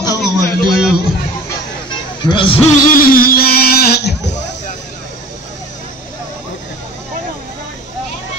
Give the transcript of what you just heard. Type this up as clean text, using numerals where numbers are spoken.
Muhammadu Rasulullah.